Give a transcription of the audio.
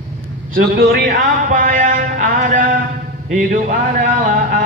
Syukuri apa yang ada, hidup adalah.